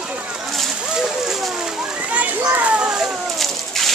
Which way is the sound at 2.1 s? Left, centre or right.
Right.